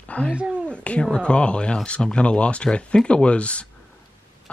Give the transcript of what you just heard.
I don't can't recall. Yeah, so I'm kind of lost here. I think it was.